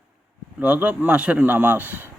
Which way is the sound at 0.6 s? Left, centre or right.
Centre.